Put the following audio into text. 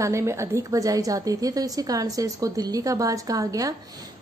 में अधिक बजाई जाती थी, तो इसी कारण से इसको दिल्ली का बाज कहा गया।